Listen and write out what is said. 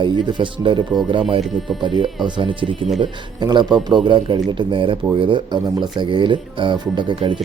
ഈദ് ഫെസ്റ്റിന്റെ ഒരു പ്രോഗ്രാമായിരുന്നു ഇപ്പോൾ അവസാനിച്ചിരിക്കുന്നത്. ഞങ്ങളപ്പോൾ പ്രോഗ്രാം കഴിഞ്ഞിട്ട് നേരെ പോയത് നമ്മളെ സെഗയിൽ ഫുഡൊക്കെ കഴിച്ചിട്ട്.